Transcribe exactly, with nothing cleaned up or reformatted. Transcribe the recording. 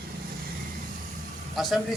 Assembly.